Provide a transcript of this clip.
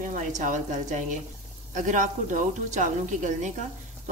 हमारे चावल गल जाएंगे। अगर आपको डाउट हो चावलों के गलने का तो।